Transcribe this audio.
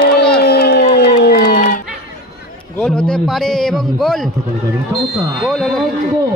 গোল হতে পারে এবং গোল, গোল হলো কিন্তু।